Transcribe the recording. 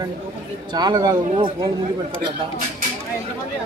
చాలా కాదు, ఫోన్ ముందు పెడతారు కదా.